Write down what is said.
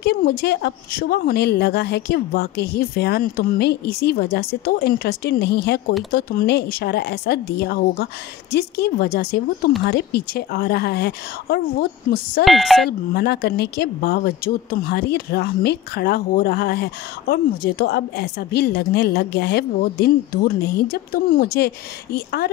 कि मुझे अब शुबा होने लगा है कि वाकई ही वयान तुम में इसी वजह से तो इंटरेस्टेड नहीं है, कोई तो तुमने इशारा ऐसा दिया होगा जिसकी वजह से वो तुम्हारे पीछे आ रहा है और वो मुसलसल मना करने के बावजूद तुम्हारी राह में खड़ा हो रहा है। और मुझे तो अब ऐसा भी लगने लग गया है वो दिन दूर नहीं जब तुम मुझे।